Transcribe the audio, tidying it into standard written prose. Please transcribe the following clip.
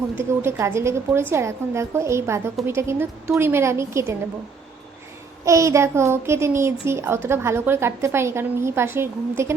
ঘুম থেকে উঠে কাজে লেগে পড়েছি। আর এখন দেখো এই বাঁধাকপিটা কিন্তু তুড়ি মেরে আমি কেটে নেব। এই দেখো কেটে নিয়েছি, অতটা ভালো করে কাটতে পারিনি কারণ মিহি পাশে ঘুম থেকে।